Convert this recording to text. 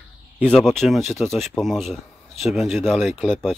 I zobaczymy, czy to coś pomoże. Czy będzie dalej klepać.